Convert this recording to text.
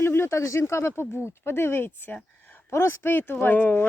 Люблю так з жінками побуть, подивитися, порозпитувати. О,